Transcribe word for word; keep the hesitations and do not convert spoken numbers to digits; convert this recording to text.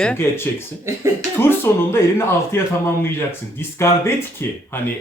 Çünkü edeceksin. Tur sonunda elini altıya tamamlayacaksın. Discard et ki hani.